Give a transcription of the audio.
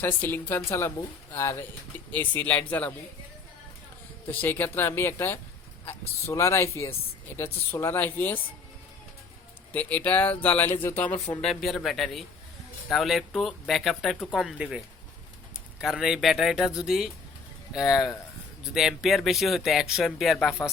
Ceiling fan চালামু আর AC light জ্বালামু। তো সেই ক্ষেত্রে আমি একটা সোলার আইপিএস, এটা হচ্ছে সোলার আইপিএস। তো এটা জ্বালালে যেহেতু আমার 15 অ্যাম্পিয়ার ব্যাটারি, তাহলে একটু ব্যাকআপটা একটু কম দিবে। কারণ এই ব্যাটারিটা যদি অ্যাম্পিয়ার বেশি হতো, 100 অ্যাম্পিয়ার বা